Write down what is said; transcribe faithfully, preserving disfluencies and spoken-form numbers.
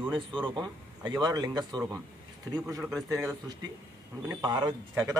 యోని స్వరూపం, అయ్యవారు లింగ స్వరూపం. స్త్రీ పురుషులు కలిస్తేనే కదా సృష్టి. అందుకని పార్వతి జగత.